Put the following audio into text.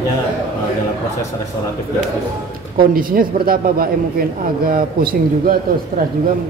Dalam proses restoratif justice. Kondisinya seperti apa, Pak? Mungkin agak pusing juga atau stres juga?